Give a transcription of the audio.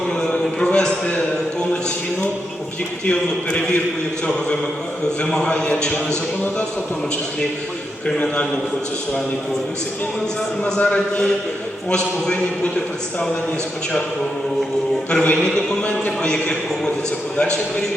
Провести повноцінну об'єктивну перевірку, як цього вимагає чинне законодавство, в тому числі Кримінально-процесуальний кодекс, який на зараз діє. Ось повинні бути представлені спочатку первинні документи, по яких проводиться подальша перевірка.